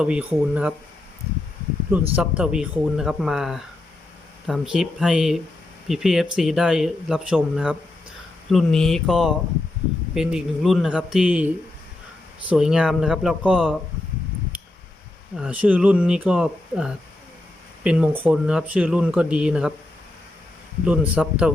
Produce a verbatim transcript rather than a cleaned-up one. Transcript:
วีคูณนะครับ รุ่นทรัพย์ทวีคูณนะครับมา ทำคลิปให้ พี พี เอฟ ซี ได้รับชมนะครับ รุ่นนี้ก็ เป็นอีกหนึ่งรุ่นนะครับที่ สวยงามนะครับ แล้วก็ ชื่อรุ่นนี้ก็ เป็นมงคลนะครับ ชื่อรุ่นก็ดีนะครับ รุ่นทรัพย์ท